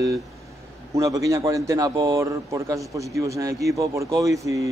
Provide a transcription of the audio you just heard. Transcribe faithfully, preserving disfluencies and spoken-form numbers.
Una pequeña cuarentena por, por casos positivos en el equipo, por COVID y.